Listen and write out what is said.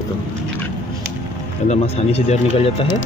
तो एकदम आसानी से जड़ निकल जाता है।